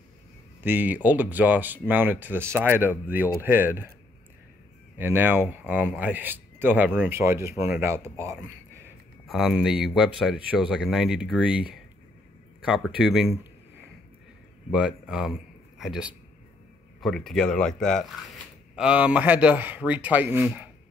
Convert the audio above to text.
The old exhaust mounted to the side of the old head, and now I still have room, so I just run it out the bottom. On the website it shows like a 90-degree copper tubing, but I just put it together like that. I had to retighten.